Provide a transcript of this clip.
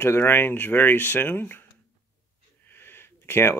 To the range very soon. Can't